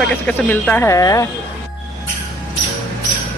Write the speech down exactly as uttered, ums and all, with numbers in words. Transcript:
कैसे कैसे मिलता है।